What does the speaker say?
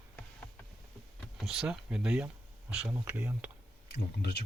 Ну все, віддаємо машину клієнту. Ну, до речі,